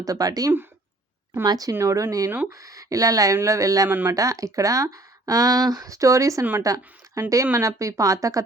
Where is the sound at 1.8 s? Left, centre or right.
Right.